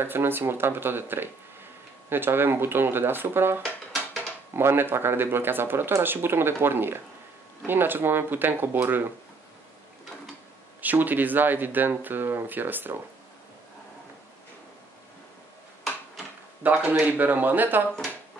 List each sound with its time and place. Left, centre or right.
0.0 s speech: right
10.8 s speech: right
16.6 s speech: right